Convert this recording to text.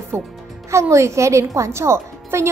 Phục. Hai người ghé đến quán trọ.